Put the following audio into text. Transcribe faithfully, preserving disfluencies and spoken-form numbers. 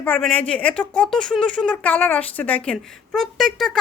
পারবেন। এই যে এটা কত সুন্দর সুন্দর কালার আসছে দেখেন, প্রত্যেকটা।